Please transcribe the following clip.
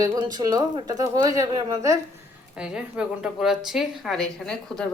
বেগুন ছিল, এটা তো হয়ে যাবে আমাদের। এই যে বেগুনটা পোড়াচ্ছি, আর এখানে খুদের।